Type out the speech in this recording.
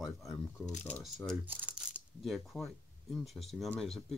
Aumkugler. So yeah, quite interesting. I mean, it's a big